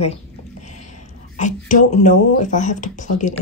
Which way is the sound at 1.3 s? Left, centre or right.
Left.